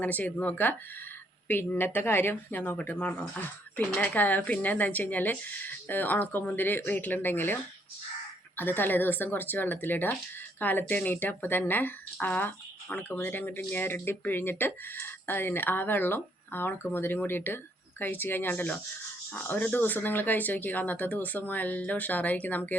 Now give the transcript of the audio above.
അങ്ങനെ ചെയ്ത് നോക്കുക. പിന്നത്തെ കാര്യം ഞാൻ നോക്കട്ടെ. പിന്നെ എന്താണെന്ന് വെച്ച് കഴിഞ്ഞാൽ ഉണക്കമുന്തിരി വീട്ടിലുണ്ടെങ്കിൽ അത് തലേ ദിവസം കുറച്ച് വെള്ളത്തിലിടുക. കാലത്ത് എണീറ്റ് അപ്പോൾ തന്നെ ആ ഉണക്കമുന്തിരി അങ്ങോട്ട് ഞെരടി പിഴിഞ്ഞിട്ട് അതിന് ആ വെള്ളം ആ ഉണക്കമുന്തിരിയും കൂടിയിട്ട് കഴിച്ച് കഴിഞ്ഞാണ്ടല്ലോ, ഒരു ദിവസം നിങ്ങൾ കഴിച്ച് നോക്കി, അന്നത്തെ ദിവസം നല്ല ഉഷാറായിരിക്കും നമുക്ക്.